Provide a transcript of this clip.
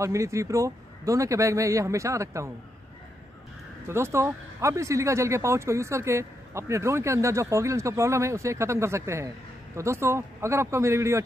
और mini 3 pro दोनों के बैग में ये हमेशा रखता हूँ। तो दोस्तों, आप इस सिलिका जेल के पाउच को यूज़ करके अपने ड्रोन के अंदर जो फॉगी लेंस का प्रॉब्लम है उसे ख़त्म कर सकते हैं। तो दोस्तों, अगर आपको मेरी वीडियो